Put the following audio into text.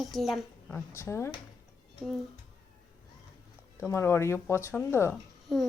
আচ্ছা, তোমার অরিও পছন্দ?